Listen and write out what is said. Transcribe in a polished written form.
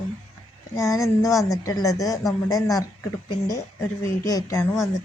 ഞാൻ ഇന്ന് വന്നിട്ടുള്ളത് നമ്മുടെ നറുക്കെടുപ്പിന്റെ ഒരു വീഡിയോ ആയിട്ടാണ് വന്നിട്ടുള്ളത്.